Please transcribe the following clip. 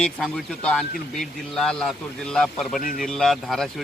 एक सांगू इच्छितो, आणखीन बीड जिल्हा, लातूर जिल्हा, परभणी जिल्हा, धाराशिव.